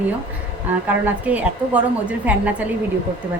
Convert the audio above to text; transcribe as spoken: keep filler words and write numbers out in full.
নিও, কারণ আজকে এত গরম, ওই জন্য ফ্যান না চালিয়ে ভিডিও করতে পারছি।